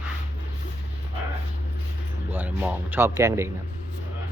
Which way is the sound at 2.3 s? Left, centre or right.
Centre.